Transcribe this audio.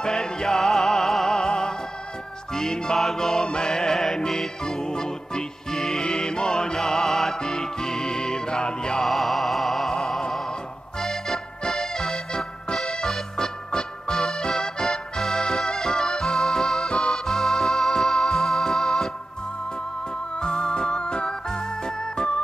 Παιδιά, στην παγωμένη του τη χειμωνιάτικη βραδιά.